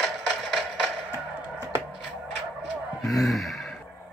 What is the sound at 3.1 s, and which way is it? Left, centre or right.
Speech, centre.